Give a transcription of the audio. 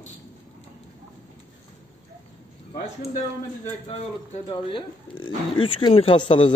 Kaç gün devam edecek dayı tedaviye? 3 günlük hastalığı.